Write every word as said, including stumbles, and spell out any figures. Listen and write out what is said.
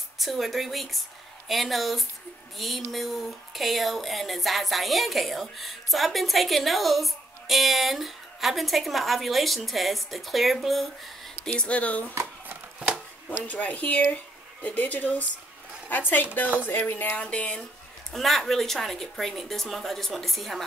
Two or three weeks. And those Yimu K O and the Zion K O. So I've been taking those, and I've been taking my ovulation test, the Clearblue, these little ones right here, the digitals. I take those every now and then. I'm not really trying to get pregnant this month. I just want to see how my